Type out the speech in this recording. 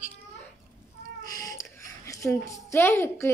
عشان تستاهل.